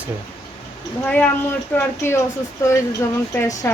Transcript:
ভাই আম্মু একটু আর কি অসুস্থ হয়েছে, যেমন প্রেশার।